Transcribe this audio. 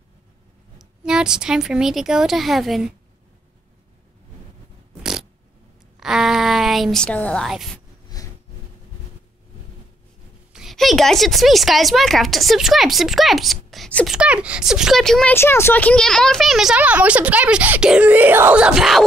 Now it's time for me to go to heaven. I'm still alive. Hey guys, it's me, Sky's Minecraft. Subscribe, subscribe, subscribe, subscribe to my channel so I can get more famous. I want more subscribers. Give me all the power.